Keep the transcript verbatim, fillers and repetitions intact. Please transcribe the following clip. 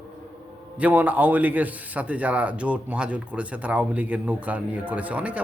যেমন আওয়ামী লীগের সাথে যারা জোট মহাজোট করেছে, তারা আওয়ামী লীগের নৌকা নিয়ে করেছে। অনেকে।